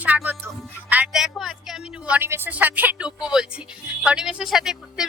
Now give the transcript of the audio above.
স্বাগত। আর দেখো আজকে আমি অনিমেষের সাথে টুকু বলছি, অনিমেষের সাথে ঘুরতে।